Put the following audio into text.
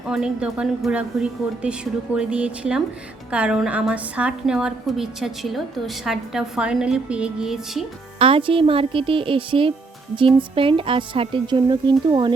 অনেক দোকান ঘোরাঘুরি করতে শুরু করে দিয়েছিলাম, কারণ আমার শার্ট নেওয়ার খুব ইচ্ছা ছিল। তো শার্টটা ফাইনালি পেয়ে গিয়েছি। আজ এই মার্কেটে এসে জিন্স প্যান্ট আর শার্টের জন্য কিন্তু অনেক।